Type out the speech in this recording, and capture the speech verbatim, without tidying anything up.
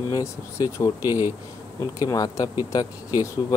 में सबसे छोटे हैं। उनके माता पिता की केशुभाई।